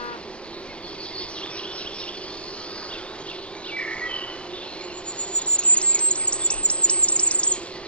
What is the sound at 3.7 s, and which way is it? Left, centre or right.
Bird, left.